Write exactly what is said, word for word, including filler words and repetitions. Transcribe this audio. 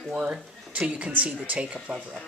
or till you can see the take-up level.